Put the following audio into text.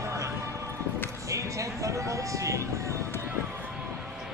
A-10 Thunderbolt C.